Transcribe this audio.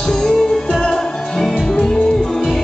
した君。